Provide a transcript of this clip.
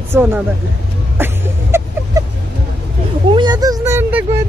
Лицо надо. У меня тоже, наверное, такое.